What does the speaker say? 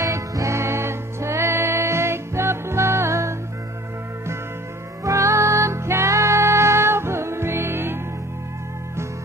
Can't take the blood from Calvary.